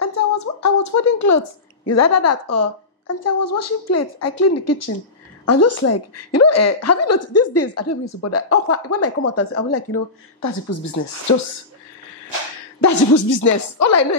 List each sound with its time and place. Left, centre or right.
0.0 s a woman's voice: left
12.8 s a woman's voice: left